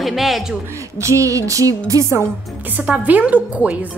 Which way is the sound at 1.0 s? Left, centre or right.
Right.